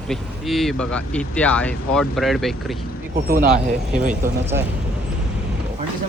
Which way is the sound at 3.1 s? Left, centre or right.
Right.